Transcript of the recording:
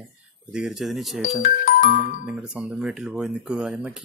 പ്രതികരിച്ചതിന് ശേഷം നിങ്ങൾ നിങ്ങളുടെ സ്വന്തം വീട്ടിൽ പോയി നിൽക്കുക എന്നൊക്കെ.